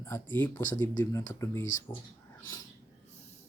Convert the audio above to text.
At ihipo sa dibdib ng 3 beses po.